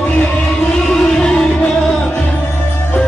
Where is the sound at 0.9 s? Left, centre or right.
Centre.